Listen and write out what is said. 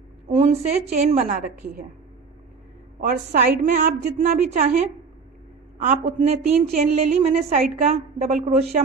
ऊन से चेन बना रखी है। और साइड में आप जितना भी चाहें आप उतने 3 चेन ले ली मैंने, साइड का डबल क्रोशिया।